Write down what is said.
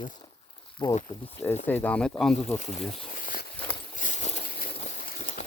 Bu otu biz Seyit Ahmet andız otu diyoruz.